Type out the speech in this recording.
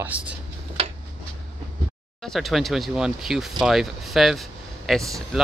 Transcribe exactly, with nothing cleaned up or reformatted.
That's our twenty twenty-one Q five F E V S.